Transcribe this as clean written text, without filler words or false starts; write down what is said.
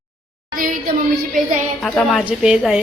इथे मम्मीची पेज आहे. आता माझी पेज आहे.